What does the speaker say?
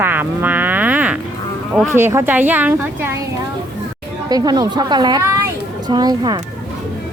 สามม้า โอเคเข้าใจยัง เข้าใจแล้ว เป็นขนมช็อกโกแลต ใช่ค่ะ